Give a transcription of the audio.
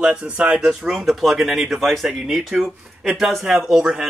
Outlets inside this room to plug in any device that you need to. It does have overhead